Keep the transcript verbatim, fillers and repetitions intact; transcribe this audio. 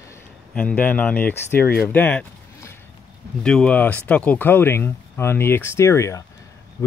And then on the exterior of that, do a stucco coating on the exterior.